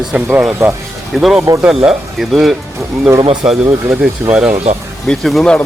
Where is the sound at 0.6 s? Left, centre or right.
Right.